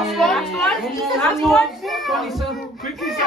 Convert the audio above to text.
Last one. Last one. Quickly, sir.